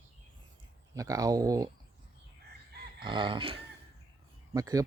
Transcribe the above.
แล้วก็เอา มะเขือ